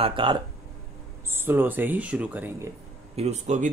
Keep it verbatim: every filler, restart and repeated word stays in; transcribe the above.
आकार स्लो से ही शुरू करेंगे, फिर उसको भी।